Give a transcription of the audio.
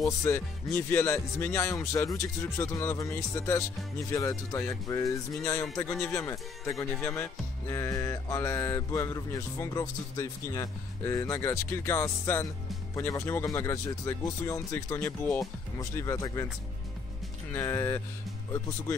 Głosy niewiele zmieniają, że ludzie, którzy przychodzą na nowe miejsce, też niewiele tutaj jakby zmieniają, tego nie wiemy, ale byłem również w Wągrowcu tutaj w kinie nagrać kilka scen, ponieważ nie mogłem nagrać tutaj głosujących, to nie było możliwe, tak więc posługuję.